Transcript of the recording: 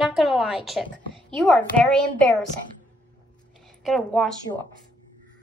Not gonna lie, chick. You are very embarrassing. Gotta wash you off.